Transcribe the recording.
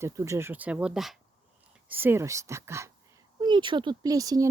Тут же ж оце вода, сырость така. Ну нічого, тут плесені.